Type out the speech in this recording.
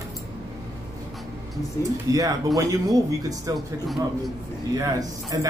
You see? Yeah, but when you move, you could still pick them up. Yes. And